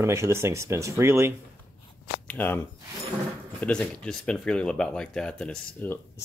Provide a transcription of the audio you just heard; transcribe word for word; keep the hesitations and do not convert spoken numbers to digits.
To make sure this thing spins freely. Um, if it doesn't just spin freely about like that, then it's, it's